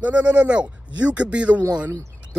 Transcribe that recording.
No, no, no, no, no. You could be the one.